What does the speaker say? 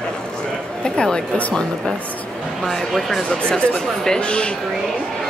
I think I like this one the best. My boyfriend is obsessed with fish.